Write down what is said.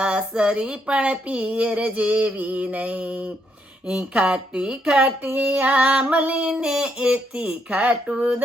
સાસરી પણ પિયર જેવી નહીં. ખાટી ખાટી આમલીને એથી ખાટું.